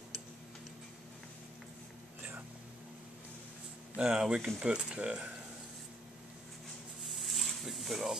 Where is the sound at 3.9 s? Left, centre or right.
Centre.